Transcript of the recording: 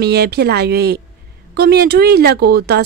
ရဲဖြစ်လာ၍ ကိုမြင့်ထူး၏လက်ကိုသွား